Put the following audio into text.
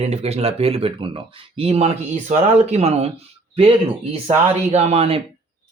Identification ఇలా పేర్లు పెట్టుకుంటాం. ఈ మనకి ఈ స్వరాలకి మనం పేర్లు, ఈ సారీగామా అనే.